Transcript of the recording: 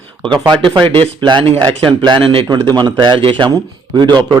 ఒక 45 days planning action plan అనేటువంటిది మనం తయారు చేశాము. Video upload.